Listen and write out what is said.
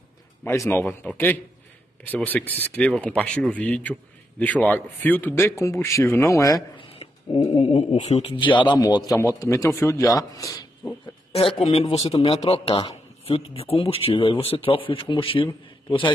mais nova, tá ok? Peço a você que se inscreva, compartilhe o vídeo, deixa o like. Filtro de combustível, não é o filtro de ar da moto, que a moto também tem um filtro de ar. Eu recomendo você também a trocar filtro de combustível. Aí você troca o filtro de combustível, que você vai